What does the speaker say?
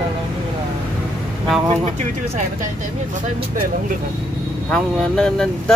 Không, không. Chưa xe nó chạy chạy miết mà tới mức này là không được hả? Không, nên.